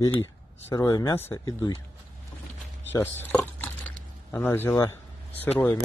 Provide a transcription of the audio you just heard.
Бери сырое мясо и дуй. Сейчас. Она взяла сырое мясо.